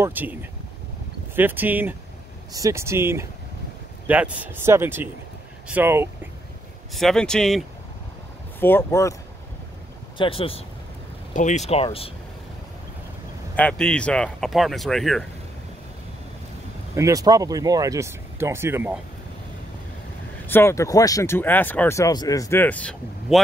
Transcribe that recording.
14, 15, 16, that's 17. So 17 Fort Worth, Texas police cars at these apartments right here. And there's probably more, I just don't see them all. So the question to ask ourselves is this: what